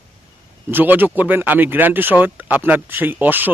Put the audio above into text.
যোগাযোগ করবেন। আমি গ্যারান্টি সহ আপনার সেই অশ্ব।